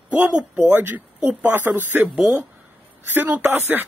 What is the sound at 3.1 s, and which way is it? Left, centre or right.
Speech, right.